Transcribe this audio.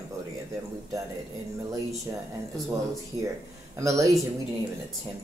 Cambodia. Then we've done it in Malaysia and as well as here. In Malaysia, we didn't even attempt.